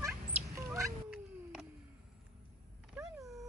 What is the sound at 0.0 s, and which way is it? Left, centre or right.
Cat, centre.